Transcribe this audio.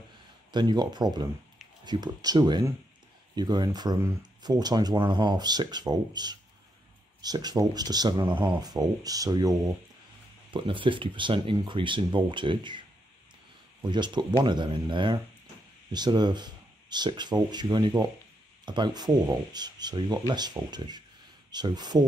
then you've got a problem. If you put 2 in, you're going from 4 times 1.5, 6 volts, 6 volts to 7.5 volts, so you're putting a 50% increase in voltage. Or you just put one of them in there, instead of 6 volts, you've only got about 4 volts, so you've got less voltage. So 4